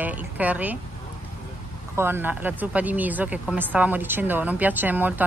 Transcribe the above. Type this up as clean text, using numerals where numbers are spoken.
Il curry con la zuppa di miso, che come stavamo dicendo non piace molto.